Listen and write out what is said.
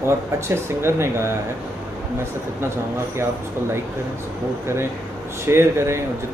और अच्छे सिंगर ने गाया है। मैं सिर्फ इतना चाहूँगा कि आप उसको लाइक करें, सपोर्ट करें, शेयर करें और।